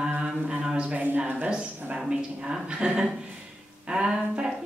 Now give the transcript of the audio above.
And I was very nervous about meeting her. But